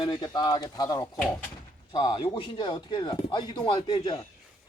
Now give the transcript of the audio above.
이렇게 딱 이렇게 닫아놓고, 자, 요것이 이제 어떻게 되나? 이동할 때 이제.